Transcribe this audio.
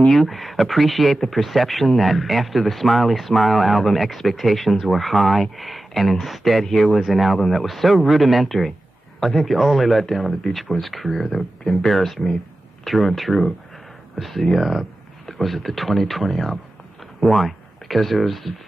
You appreciate the perception that after the Smiley Smile album, expectations were high, and instead here was an album that was so rudimentary. I think the only letdown of the Beach Boys' career that embarrassed me through and through was the 2020 album. Why? Because it was the